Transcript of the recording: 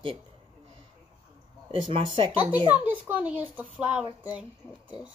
This is my second year. I think I'm just going to use the flower thing with this.